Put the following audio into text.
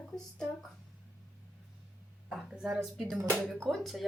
Якось так. Так, зараз підемо до віконця. Я